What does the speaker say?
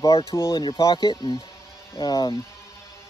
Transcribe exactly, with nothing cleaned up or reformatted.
Bar tool in your pocket, and um,